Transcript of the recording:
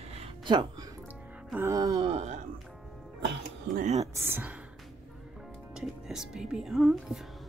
So, let's take this baby off.